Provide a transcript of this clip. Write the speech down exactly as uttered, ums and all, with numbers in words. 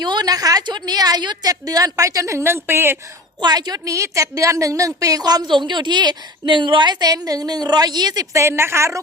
ยุนะคะ ชุดนี้อายุ เจ็ด เดือนไปจนถึง หนึ่ง ปี ควายชุดนี้ เจ็ด เดือนถึง หนึ่ง ปี ความสูงอยู่ที่ หนึ่งร้อย เซนถึง หนึ่งร้อยยี่สิบ เซนนะคะ